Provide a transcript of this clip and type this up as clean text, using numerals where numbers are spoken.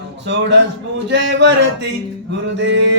षोडश पूजे वरती गुरुदेव.